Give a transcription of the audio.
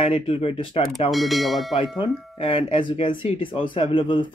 And it will going to start downloading our Python, and as you can see, it is also available.